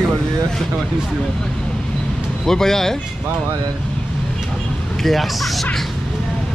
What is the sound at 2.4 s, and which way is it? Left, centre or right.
Speech, centre.